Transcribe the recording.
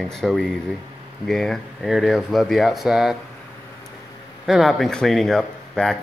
So easy. Yeah, Airedales love the outside. And I've been cleaning up back.